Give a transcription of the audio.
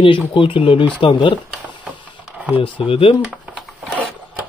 Vine și cu colțurile lui standard. Ia să vedem.